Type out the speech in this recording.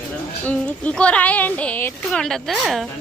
ఇంకో రాయండి, ఎత్తుగా ఉండద్దు.